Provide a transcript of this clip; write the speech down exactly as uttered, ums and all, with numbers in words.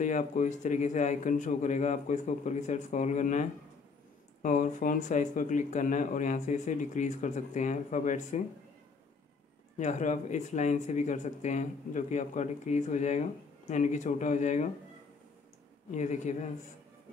तो ये आपको इस तरीके से आइकन शो करेगा। आपको इसको ऊपर की साइड स्क्रॉल करना है और फ़ॉन्ट साइज़ पर क्लिक करना है और यहाँ से इसे डिक्रीज़ कर सकते हैं अल्फ़ाबेट से, या फिर आप इस लाइन से भी कर सकते हैं, जो कि आपका डिक्रीज़ हो जाएगा, यानी कि छोटा हो जाएगा। ये देखिए फ्रेंड्स।